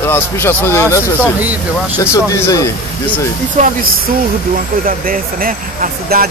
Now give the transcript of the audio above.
As pichações aí, né, Isso horrível, acho. O que o senhor diz aí? Diz aí. Isso é um absurdo, uma coisa dessa, né? A cidade.